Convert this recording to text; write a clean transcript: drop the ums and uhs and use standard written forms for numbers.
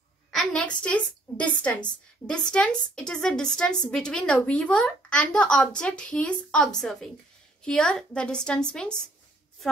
And next is distance. Distance, it is the distance between the viewer and the object he is observing. Here the distance means from